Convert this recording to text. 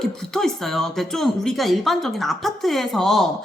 이렇게 붙어 있어요. 그러니까 좀 우리가 일반적인 아파트에서